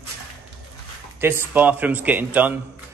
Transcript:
This bathroom's getting done.